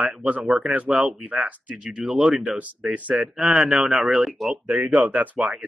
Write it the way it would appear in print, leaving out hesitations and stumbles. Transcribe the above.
It wasn't working as well. We've asked, did you do the loading dose? They said, no, not really. Well, there you go. That's why.